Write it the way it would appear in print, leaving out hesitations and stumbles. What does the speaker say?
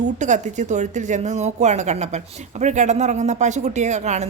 ചൂട്ട് കത്തിച്ച് തൊഴുത്തിൽ ചെന്ന് നോക്കുവാണ് കണ്ണപ്പൻ. അപ്പോൾ കിടന്നുറങ്ങുന്ന പശുക്കുട്ടിയെ കാണുന്നു.